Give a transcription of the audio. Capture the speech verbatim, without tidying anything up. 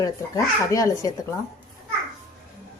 எடுத்துருக்கேன், அதையும் அதில் சேர்த்துக்கலாம்.